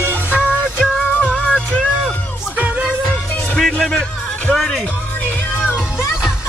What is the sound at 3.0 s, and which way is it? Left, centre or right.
Music, left.